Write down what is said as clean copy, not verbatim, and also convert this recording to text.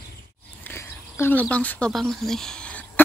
Gangla bangsuka bang hwnwi.